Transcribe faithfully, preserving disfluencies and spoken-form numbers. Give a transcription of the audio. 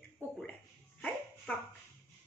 කුකුළා. හරි, ෆක්.